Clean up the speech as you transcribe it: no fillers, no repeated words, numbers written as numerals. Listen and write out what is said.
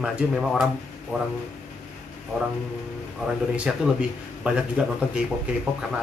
Maju memang orang Indonesia tuh lebih banyak juga nonton K-pop karena.